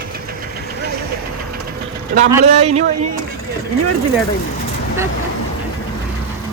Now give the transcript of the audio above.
നമ്മള് ഇനി വരത്തില്ല ചേട്ടാ ഇനി.